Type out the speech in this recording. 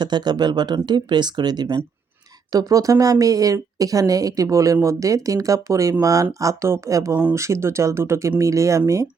থাকা বেল বাটনটি প্রেস করে দিবেন। তো প্রথমে আমি এখানে একটি বোলের মধ্যে 3 কাপ পরিমাণ আতপ এবং সিদ্ধ চাল দুটোকে মিলিয়ে আমি